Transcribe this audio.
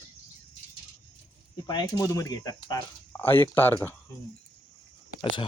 ती पायाची मधोमध घ्यायचा तार. हा एक तार का? अच्छा.